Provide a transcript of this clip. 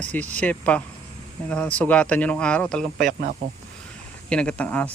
Si Shepa. Nasugatan niya nung araw, talagang payak na ako. Kinagat ng aso.